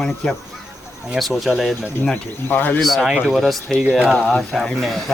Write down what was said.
અહીંયા શૌચાલય જ નથી. નથી. 60 વર્ષ થઈ ગયા આપને.